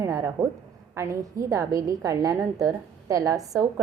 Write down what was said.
घेणार आहोत आणि ही दाबेली काढल्यानंतर त्याला सर्व.